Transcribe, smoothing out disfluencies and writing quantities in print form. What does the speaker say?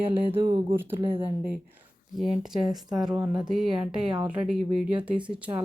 లేదు, గుర్తులేదండి ఏంటి చేస్తారు అన్నది. అంటే ఆల్రెడీ ఈ వీడియో తీసి చాలా.